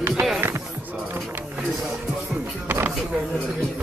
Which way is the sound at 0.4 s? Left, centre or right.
Right.